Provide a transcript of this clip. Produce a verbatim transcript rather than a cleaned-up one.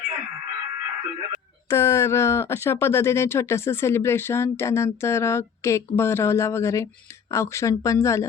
तर अ, अशा पद्धतीने छोटंसं सेलिब्रेशन, त्यानंतर केक भरवला वगैरे, औक्षण पण झालं.